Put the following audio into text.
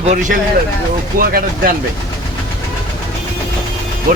বরিশাল কুয়াকাটা আনবে।